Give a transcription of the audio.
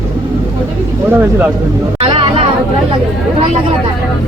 ওটা বেশি লাগবে না। आला आला, उतरायला लागेल, उतरायला लागेल आता.